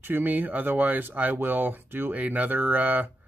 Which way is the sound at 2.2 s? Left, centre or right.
Right.